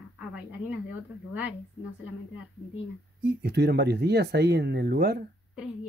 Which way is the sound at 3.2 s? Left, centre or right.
Right.